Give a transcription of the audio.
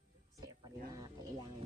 Sa'yo pa rin na kailangan.